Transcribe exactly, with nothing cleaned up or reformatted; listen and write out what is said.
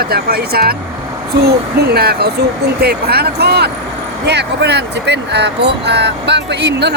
จากภาคอีสานสู่มุ่งหน้าเข้าสู่กรุงเทพมหานคร แยกออกไปนั่นจะเป็นอ่าโพอ่าบางปะอินเนาะ.